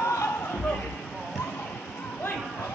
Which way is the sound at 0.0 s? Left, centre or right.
Left.